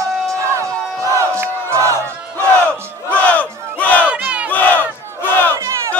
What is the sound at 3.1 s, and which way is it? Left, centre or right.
Battle cry, centre.